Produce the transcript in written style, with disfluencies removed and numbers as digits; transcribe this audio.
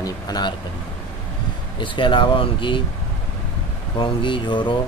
अनारकली। इसके अलावा उनकी खोंगी झोरो।